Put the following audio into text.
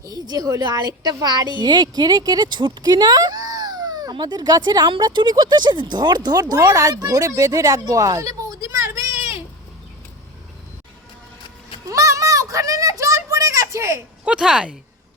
এই যে হলো আরেকটা বাড়ি। এ কেড়ে কেড়ে ছুটকি না, আমাদের গাছের আমরা চুরি করতে এসেছে। ধর ধর ধর, আজ ধরে বেঁধে রাখবো আজ। বৌদি মারবে। মামা, ওখানে না জল পড়ে গেছে। কোথায়?